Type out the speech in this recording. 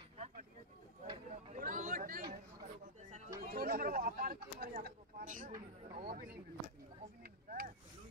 वो भी नहीं मिलता।